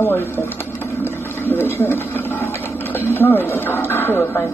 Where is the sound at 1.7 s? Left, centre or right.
Left.